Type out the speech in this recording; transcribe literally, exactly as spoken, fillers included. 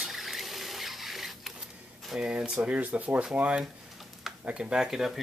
And so here's the fourth line. I can back it up here.